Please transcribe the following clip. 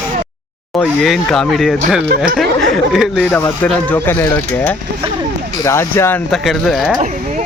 ಏನು ಕಾಮಿಡಿ ಅಂತಂದ್ರೆ, ಇಲ್ಲಿ ನಮ್ಮ ಅತ್ತೆ ನಾನು ಜೋಕಾಲಿ ಆಡೋಕೆ ರಾಜ ಅಂತ ಕರೆದ್ರೆ.